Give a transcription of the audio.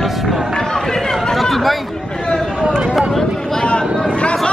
Está tudo bem?